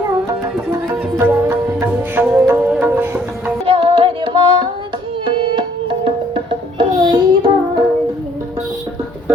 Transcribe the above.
মাঝে ওই বাড়ি।